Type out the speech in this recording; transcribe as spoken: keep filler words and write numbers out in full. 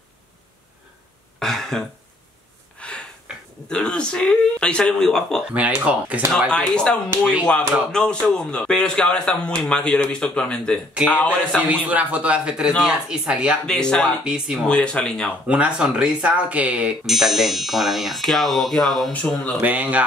No lo sé. Ahí sale muy guapo. Venga, hijo, que se nos va el No, ahí tiempo. está muy guapo. No, un segundo. Pero es que ahora está muy mal, que yo lo he visto actualmente. ¿Qué? Pero si he Ahora está muy... visto una foto de hace tres No, días y salía desali... guapísimo. Muy desaliñado. Una sonrisa que... Vitaldent, como la mía. ¿Qué hago? ¿Qué hago? Un segundo. Venga.